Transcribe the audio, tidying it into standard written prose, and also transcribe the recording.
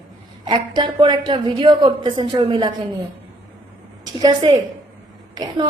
একটার পর একটা ভিডিও করতেছেন শর্মিলাকে নিয়ে, ঠিক আছে? কেন?